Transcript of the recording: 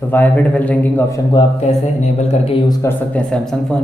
तो vibrate while ringing option को आप कैसे इनेबल करके यूज़ कर सकते हैं सैमसंग फ़ोन।